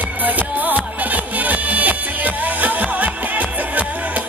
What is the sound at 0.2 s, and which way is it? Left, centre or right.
Music, right.